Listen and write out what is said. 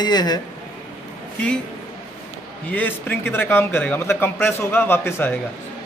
ये है कि ये स्प्रिंग की तरह काम करेगा, मतलब कंप्रेस होगा वापस आएगा।